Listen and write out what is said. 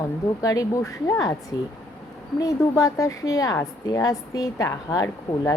অন্ধকারে বসিয়া আছে। মৃদু বাতাসে আস্তে আস্তে তাহার খোলা।